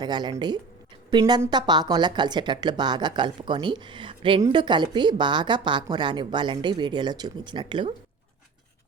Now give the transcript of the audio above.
మరగాలండి. పిండంతా పాకంలో కలిసేటట్లు బాగా కలుపుకొని రెండు కలిపి బాగా పాకం రానివ్వాలండి, వీడియోలో చూపించినట్లు.